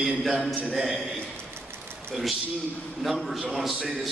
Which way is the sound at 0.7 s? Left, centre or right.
Centre.